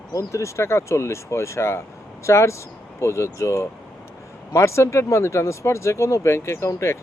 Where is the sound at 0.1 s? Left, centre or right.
Left.